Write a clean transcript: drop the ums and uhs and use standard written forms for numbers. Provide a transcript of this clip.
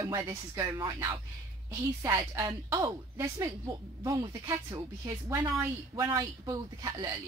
Where this is going right now. He said, oh, there's something wrong with the kettle, because when I boiled the kettle earlier,